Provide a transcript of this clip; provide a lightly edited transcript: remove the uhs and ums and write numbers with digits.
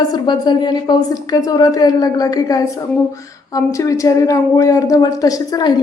सुरुवात झाली आणि पाऊस इतक्या जोरात यायला लागला की काय सांगू. आमची बिचारी रांगोळी अर्धवट तशीच राहिली.